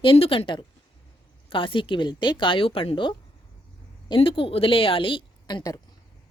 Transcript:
ఎందుకంటారు? కాశీకి వెళ్తే కాయో పండో ఎందుకు వదిలేయాలి అంటారు.